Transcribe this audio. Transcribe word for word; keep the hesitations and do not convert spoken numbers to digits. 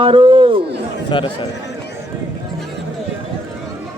సరే సరే.